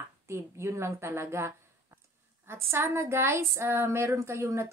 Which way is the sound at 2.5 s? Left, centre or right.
Right.